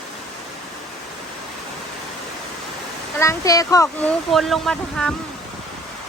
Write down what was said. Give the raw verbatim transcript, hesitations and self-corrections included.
กำลังเทคอกหมูฝนลงมาทำ